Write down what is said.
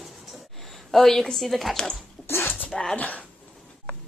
Oh, you can see the ketchup. That's bad.